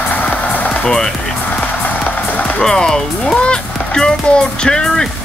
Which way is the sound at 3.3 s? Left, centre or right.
Left.